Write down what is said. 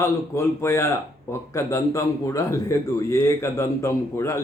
కోల్పోయా, ఒక్క దంతం కూడా లేదు, ఏకదంతం కూడా.